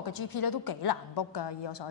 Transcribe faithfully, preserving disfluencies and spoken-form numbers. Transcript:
嘅 G P 咧都幾難 book 㗎，以我所。